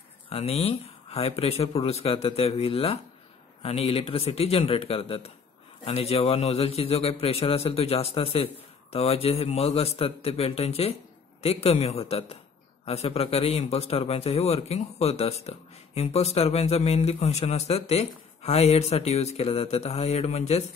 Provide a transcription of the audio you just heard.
आणि high pressure produce करतात त्या व्हीलला आणि इलेक्ट्रिसिटी जनरेट करतात. आणि जेव्हा नोझलची जो काही प्रेशर असेल तो जास्त असेल, तेव्हा जे मग असतात ते पेल्टनचे ते कमी होतात. अशा प्रकारे इम्पल्स टर्बाईनचं हे वर्किंग होत असतं. इम्पल्स टर्बाईनचं मेनली फंक्शन असतं ते हाय हेडसाठी यूज केलं जातं. तर हाय हेड म्हणजेच.